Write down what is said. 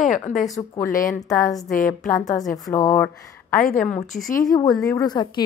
De suculentas, de plantas de flor. Hay de muchísimos libros aquí.